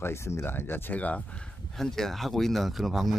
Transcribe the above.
있습니다. 이제 제가 현재 하고 있는 그런 방문.